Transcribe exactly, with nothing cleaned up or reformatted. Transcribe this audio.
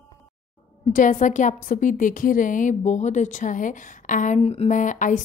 जैसा कि आप सभी देख ही रहे हैं, बहुत अच्छा है। एंड मैं आई।